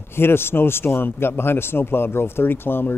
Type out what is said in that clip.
Hit a snowstorm, got behind a snowplow, drove 30 kilometers.